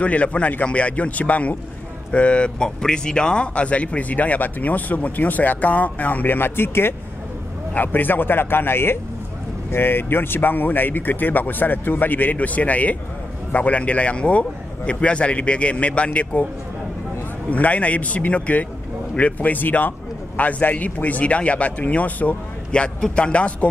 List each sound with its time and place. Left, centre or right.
0.0 s speech: left
7.7 s a man's voice: left
17.5 s speech: left